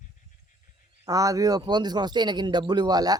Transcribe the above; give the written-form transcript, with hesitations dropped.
అవి ఫోన్ తీసుకొని వస్తే ఈయనకి ఇన్ని డబ్బులు ఇవ్వాలా.